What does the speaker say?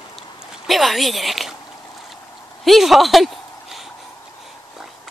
Mi van, hülye gyerek? Mi van?